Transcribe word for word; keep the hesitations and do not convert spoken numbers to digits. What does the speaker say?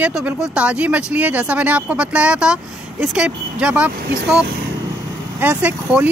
तो बिल्कुल ताज़ी मछली है, जैसा मैंने आपको बतलाया था। इसके जब आप इसको ऐसे खोलिए।